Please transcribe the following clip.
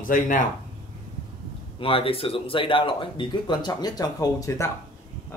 Dây nào. Ngoài việc sử dụng dây đa lõi, bí quyết quan trọng nhất trong khâu chế tạo.